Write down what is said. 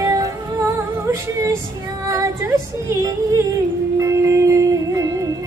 又是下着细雨。